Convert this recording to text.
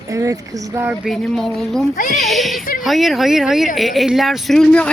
Evet kızlar, benim oğlum. Hayır, hayır, hayır. Eller sürülmüyor.